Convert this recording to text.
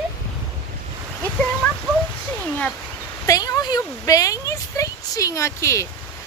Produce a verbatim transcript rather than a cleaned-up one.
E tem uma pontinha. Tem um rio bem estreitinho aqui.